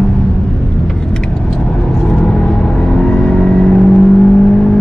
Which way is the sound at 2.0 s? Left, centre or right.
Centre.